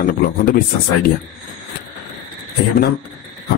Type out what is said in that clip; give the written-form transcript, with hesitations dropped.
පුළුවන් හොඳ business idea. එහෙමනම්.